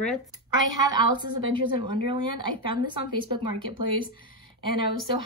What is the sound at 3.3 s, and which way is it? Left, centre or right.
Speech, centre.